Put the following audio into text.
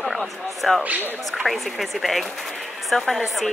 World. So it's crazy, crazy big. So fun to see.